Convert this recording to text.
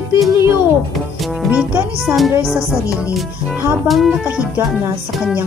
Pilyo. Wika ni Sandra sa sarili habang nakahiga na sa kanyang